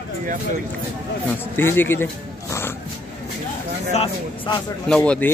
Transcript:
मस्त. ही जे किती? 90.